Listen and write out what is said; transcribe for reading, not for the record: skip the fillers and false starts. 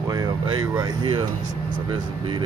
12A right here. So this would be